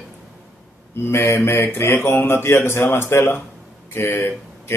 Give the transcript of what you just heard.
Me crié con una tía que se llama Estela, que